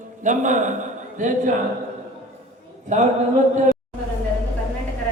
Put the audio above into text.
ನಮ್ಮ ದೇಶ 1047 1ರಂದು ಕರ್ನಾಟಕ.